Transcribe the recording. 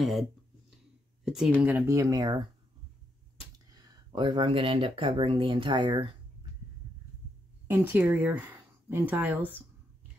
Head. If it's even going to be a mirror, or if I'm going to end up covering the entire interior in tiles.